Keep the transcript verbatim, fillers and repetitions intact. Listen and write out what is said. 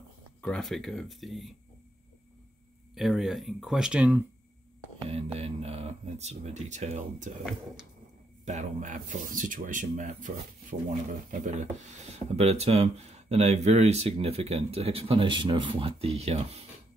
Graphic of the area in question, and then uh, that's sort of a detailed uh, battle map or situation map for, for want of a, a better a better term, and a very significant explanation of what the uh,